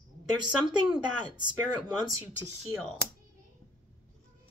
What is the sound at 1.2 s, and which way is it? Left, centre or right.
Speech, centre.